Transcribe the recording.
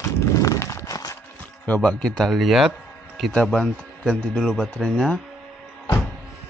Coba kita lihat, kita ganti dulu baterainya.